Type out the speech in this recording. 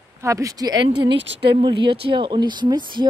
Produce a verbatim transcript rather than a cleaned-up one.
Habe ich die Ente nicht stimuliert hier und ich miss hier.